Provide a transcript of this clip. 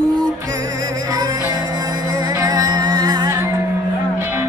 Yeah.